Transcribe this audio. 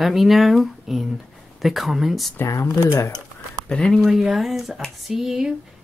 Let me know in the comments down below. But anyway, guys, I'll see you.